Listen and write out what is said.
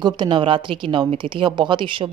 गुप्त नवरात्रि की नवमी तिथि है, बहुत ही शुभ।